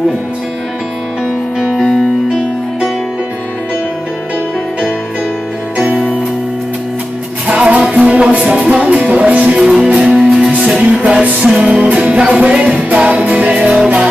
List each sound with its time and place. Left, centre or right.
1.6 s music: centre
1.9 s music: centre
7.4 s music: right
9.6 s music: centre
11.5 s music: centre
11.8 s music: right